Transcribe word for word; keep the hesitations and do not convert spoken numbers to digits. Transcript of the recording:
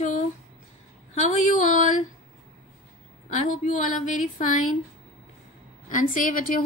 How are you all? I hope you all are very fine and safe at your